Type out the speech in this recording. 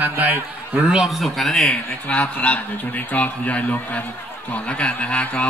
ท่านได้ร่วมสนุกกันนั่นเองนะครับ ครับ เดี๋ยวช่วงนี้ก็ทยอยลงกันก่อนแล้วกันนะฮะก็